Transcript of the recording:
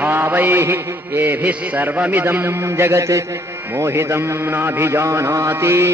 भावैः येभिः सर्वमिदं जगत् मोहितं नाभिजानाति।